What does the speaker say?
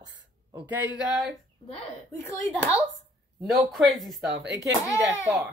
Okay, you guys? We clean the house? No crazy stuff. It can't be that far.